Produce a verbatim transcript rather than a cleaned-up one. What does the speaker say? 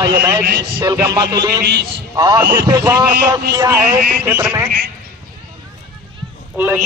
ये मैच तेलगम्मा के बीच और फिर से एक बार क्रॉस किया है क्षेत्र में। लेकिन।